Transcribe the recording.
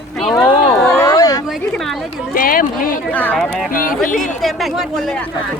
โอ้ รวยขึ้นมาแล้วอย่าลืม เจมส์นี่ ครับแม่ครับ พี่เจมส์แบ่งทุกคนเลยอ่ะ